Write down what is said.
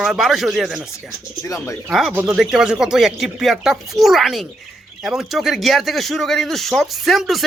1200 দিয়ে দেন আজকে। দিলাম ভাই। হ্যাঁ বন্ধু, দেখতে পাচ্ছেন কত অ্যাক্টিভ পেয়ারটা, ফুল রানিং এবং চোখের গিয়ার থেকে শুরু করে কিন্তু সব সেম টু।